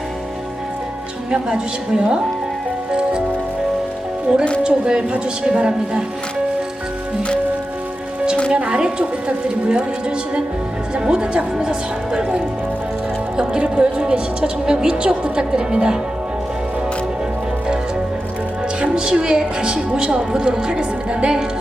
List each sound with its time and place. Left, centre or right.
1.3 s speech: right
4.3 s speech: right
8.5 s speech: right
10.9 s speech: right
13.4 s speech: right
18.9 s speech: right